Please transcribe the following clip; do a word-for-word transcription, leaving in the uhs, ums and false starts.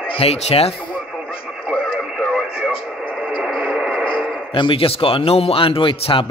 H F. Then we just got a normal Android tablet.